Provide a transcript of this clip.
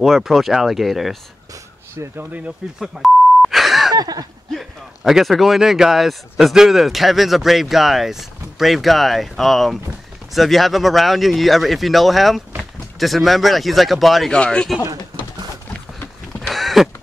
Or approach alligators. Shit, don't they know if you suck my I guess we're going in, guys. Let's do this. Kevin's a brave guy. Brave guy. So if you have him around you, if you know him, just remember that he's like a bodyguard.